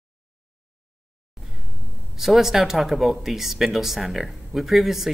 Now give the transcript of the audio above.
So let's now talk about the spindle sander. We previously